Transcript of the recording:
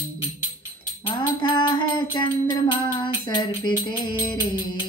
आधा है चंद्रमा सर पे तेरे।